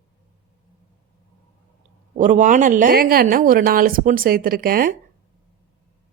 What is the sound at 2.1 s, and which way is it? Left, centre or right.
A woman's voice, right.